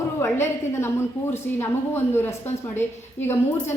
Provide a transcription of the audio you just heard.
ಅವರು ಒಳ್ಳೆ ರೀತಿಯಿಂದ ನಮ್ಮನ್ನು ಕೂರಿಸಿ ನಮಗೂ ಒಂದು ರೆಸ್ಪಾನ್ಸ್ ಮಾಡಿ ಈಗ ಮೂರು ಜನ.